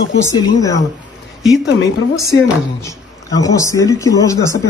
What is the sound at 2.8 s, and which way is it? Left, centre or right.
Speech, centre.